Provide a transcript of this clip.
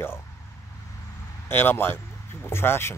And I'm like, people trashing.